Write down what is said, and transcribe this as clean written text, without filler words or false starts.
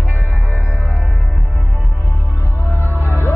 (no speech)